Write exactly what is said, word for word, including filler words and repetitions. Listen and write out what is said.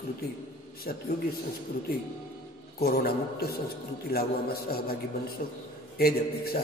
સંસ્કૃતિ, સતયુગી સંસ્કૃતિ, કોરોના મુક્ત સંસ્કૃતિ લાવવામાં સહભાગી બનશો એ જ અપેક્ષા.